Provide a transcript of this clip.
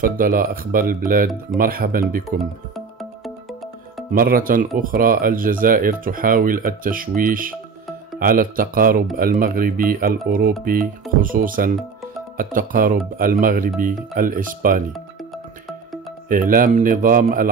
المفضلة أخبار البلاد، مرحبا بكم. مرة أخرى الجزائر تحاول التشويش على التقارب المغربي الأوروبي، خصوصا التقارب المغربي الإسباني. إعلام نظام.